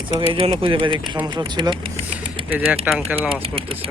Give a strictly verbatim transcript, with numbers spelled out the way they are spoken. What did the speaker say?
তো এই জন্য খুঁজে পেতে একটু সমস্যা হচ্ছিল। এই যে একটা আঙ্কেল নামাজ পড়তেছে।